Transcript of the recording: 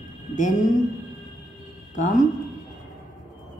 Then come.